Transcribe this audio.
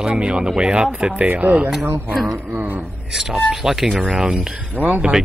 Telling me on the way up that they stopped plucking around the big.